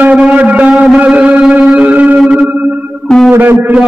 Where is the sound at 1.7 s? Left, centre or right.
Centre.